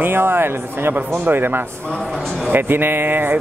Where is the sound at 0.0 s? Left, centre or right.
Right.